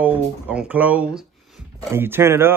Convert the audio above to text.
On close, and you turn it up.